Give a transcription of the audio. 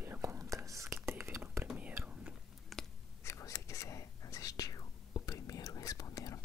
Perguntas que teve no primeiro. Se você quiser assistir o primeiro respondendo.